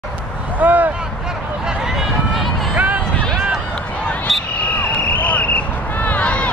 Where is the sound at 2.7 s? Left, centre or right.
Right.